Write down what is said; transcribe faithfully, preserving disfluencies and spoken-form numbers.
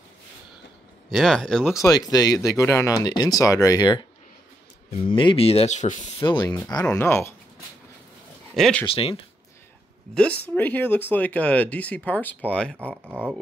Yeah, it looks like they, they go down on the inside right here. And maybe that's for filling. I don't know. Interesting. This right here looks like a D C power supply. I'll, I'll,